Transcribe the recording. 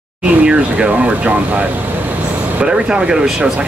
years ago. I don't know where John's hiding. But every time I go to a show, it's like,